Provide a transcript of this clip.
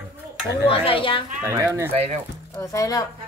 ผงนัวใส่ยัง ใส่แล้วเนี่ย ใส่แล้ว เออ ใส่แล้ว